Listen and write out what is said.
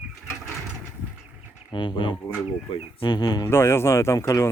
Вони лопаються. Угу. Да, я знаю, там кальон.